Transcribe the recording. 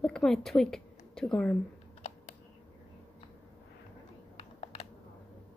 Look at my twig arm.